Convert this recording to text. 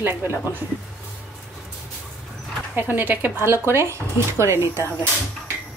লাগবে লবণ। এখন এটাকে ভালো করে হিট করে নিতে হবে।